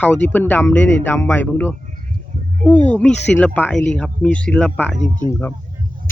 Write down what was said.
ข้าวที่เพิ่นดำเด้นี่ ดำไว้เบิ่งดู โอ้ มีศิลปะอีหลีครับ มีศิลปะจริงๆ ครับ